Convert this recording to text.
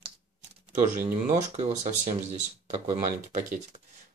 Тоже немножко его совсем здесь, такой маленький пакетик.